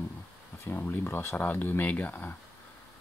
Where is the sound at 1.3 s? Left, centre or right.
Left.